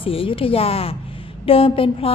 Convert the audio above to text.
ศรีอยุธยา เดิมเป็นพระ